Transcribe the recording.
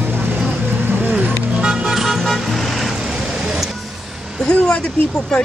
Who are the people